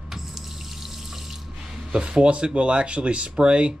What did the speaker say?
The faucet will actually spray.